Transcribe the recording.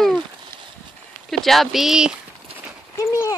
Good job, Bee. Give me.